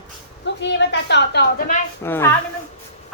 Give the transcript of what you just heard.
ทุกทีมันจะเจาะเจาะใช่ไหมเช้านี้มัน